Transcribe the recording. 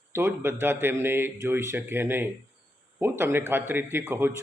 તો જ બધા તેમને જોઈ શકે નહીં. હું તમને ખાતરીથી કહું છું.